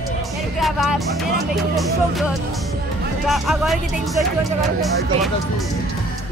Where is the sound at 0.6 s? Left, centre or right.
Centre.